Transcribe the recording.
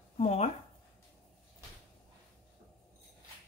More.